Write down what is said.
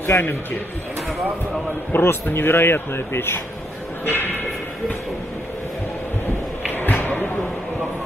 Каменки. Просто невероятная печь.